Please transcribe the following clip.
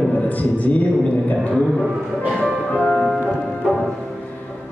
Omena tsinjiro, omena cadeau.